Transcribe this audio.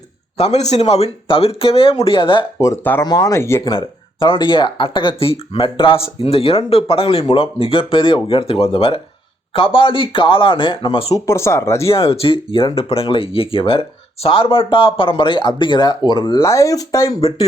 தமிழ் சினிமாவின் தவிர்க்கவே முடியாத ஒரு தரமான இயக்குனர். தன்னுடைய அட்டகத்தி, மெட்ராஸ் இந்த இரண்டு படங்களின் மூலம் மிகப்பெரிய உயரத்துக்கு வந்தவர். கபாலி, காலான்னு நம்ம சூப்பர் ஸ்டார் ரஜினியை வச்சு இரண்டு படங்களை இயக்கியவர். சார்பட்டா பரம்பரை அப்படிங்கிற ஒரு லைஃப் டைம் வெற்றி.